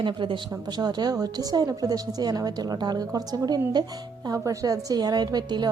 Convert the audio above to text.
ശയനപ്രദക്ഷിണം. പക്ഷെ ഒരു ശയനപ്രദക്ഷിണം ചെയ്യാനേ പറ്റുള്ളൂ കേട്ടോ. ആൾക്ക് കുറച്ചും കൂടി ഉണ്ട്, പക്ഷെ അത് ചെയ്യാനായിട്ട് പറ്റിയില്ല.